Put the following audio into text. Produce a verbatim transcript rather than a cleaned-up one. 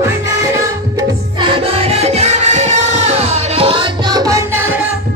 ଭଣ୍ଡାର ସାଗର ଯାହାର ରତ୍ନ ଭଣ୍ଡାର।